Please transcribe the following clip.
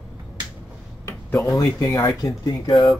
The only thing I can think of